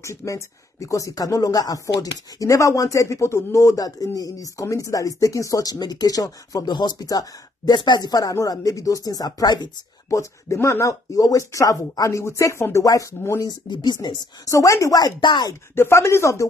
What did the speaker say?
Treatment because he can no longer afford it. He never wanted people to know that in his community that he's taking such medication from the hospital, despite the fact that I know that maybe those things are private. But the man now, he always travel and he will take from the wife's money, the business. So when the wife died, the families of the